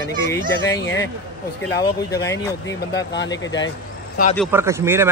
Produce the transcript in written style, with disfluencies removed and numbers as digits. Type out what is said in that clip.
यानी कि यही जगह ही है, उसके अलावा कोई जगह ही नहीं होती, बंदा कहाँ लेके जाए। साथ ही ऊपर कश्मीर है।